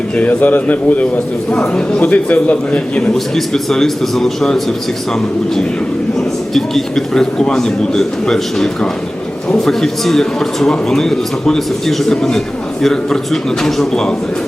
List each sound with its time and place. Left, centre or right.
0.2 s a man's voice: left
1.5 s a man's voice: centre
3.3 s a man's voice: centre
6.1 s speech: centre